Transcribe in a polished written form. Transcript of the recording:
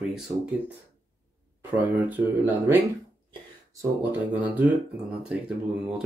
Pre-soak it prior to lathering. So what I'm gonna do, I'm gonna take the bloom water.